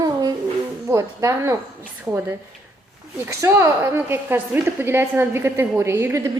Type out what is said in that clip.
Ну, вот, да, ну, сходи. Якщо, ну, як кажуть, люди поділяються на дві категорії. Є люди.